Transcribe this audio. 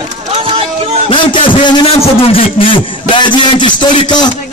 Nem kell félni, nem fogunk ütni, de egy ilyen kis tolika.